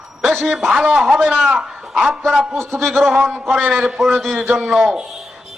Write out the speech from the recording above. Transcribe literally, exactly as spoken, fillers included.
বেশি ভালো হবে না। আপনারা প্রস্তুতি গ্রহণ করেন এর পরিণতির জন্য।